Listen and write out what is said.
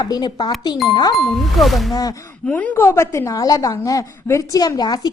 அப்படின்னு பார்த்தீங்கன்னா முன்கோபங்க. முன்கோபத்தினால தாங்க விருச்சிகம் ராசி.